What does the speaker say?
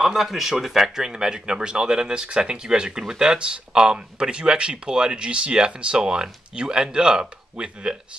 I'm not going to show the factoring, the magic numbers and all that in this because I think you guys are good with that. But if you actually pull out a GCF and so on, you end up with this.